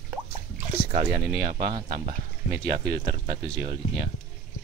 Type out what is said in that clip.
Sekalian ini apa, tambah media filter batu zeolitnya.